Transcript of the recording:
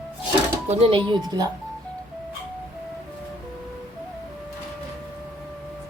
கொஞ்சம் நெய் ஊற்றிக்கலாம்.